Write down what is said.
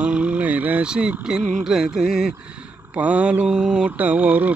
ரசிக்கின்றது. பாலூட்ட ஒரு.